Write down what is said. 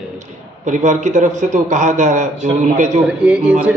परिवार की तरफ से तो कहा गया जो उनके जो ये।